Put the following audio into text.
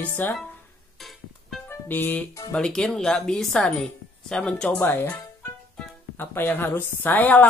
Bisa dibalikin nggak bisa nih. Saya mencoba ya. Apa yang harus saya lakukan?